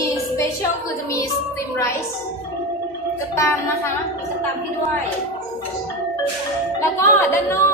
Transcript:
Special คือจะมี steam rice กระตำนะคะมีกระตำให้ด้วย แล้วก็ด้านนอก